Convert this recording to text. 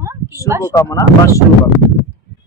শুভকামনা বা শুভকামনা।